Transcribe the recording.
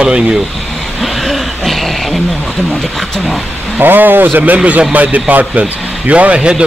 Following you? Les membres de mon département. Oh, the members of my department. You are ahead.